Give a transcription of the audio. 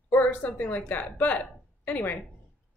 Or something like that. But anyway,